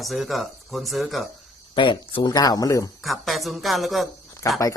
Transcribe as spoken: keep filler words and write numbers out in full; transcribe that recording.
ซื้อก็คนซื้อก็ แปดศูนย์เก้าเหมือนเดิม ขับแปดศูนย์เก้าแล้วก็ กลับไป